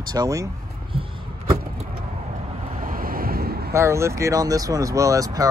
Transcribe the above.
Towing. Power liftgate on this one, as well as power.